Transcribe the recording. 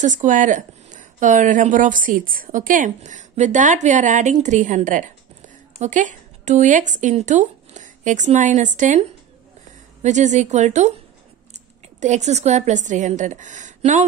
Square number of seats. Okay, with that we are adding 300. Okay, 2x into x minus 10, which is equal to x square plus 300. Now